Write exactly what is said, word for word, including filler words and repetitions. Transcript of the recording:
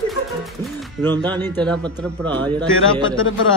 रोंदा नहीं तेरा पत्तर भरा जेह्ड़ा शेर। तेरा पत्तर भरा।